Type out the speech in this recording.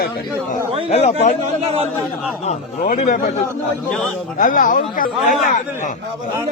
അല്ല, റോഡിനെ പറ്റി അല്ല, അവർക്ക് അല്ല.